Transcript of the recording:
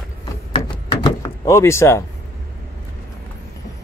Oh, bisa.